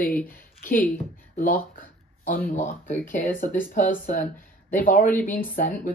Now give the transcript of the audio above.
The key, lock, unlock, okay? So this person, they've already been sent with